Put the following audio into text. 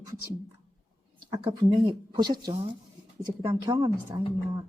붙입니다. 아까 분명히 보셨죠? 이제 그 다음 경험이 쌓이면.